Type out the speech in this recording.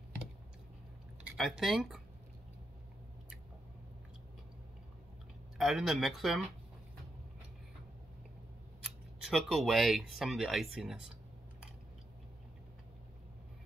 I think adding the mix in took away some of the iciness.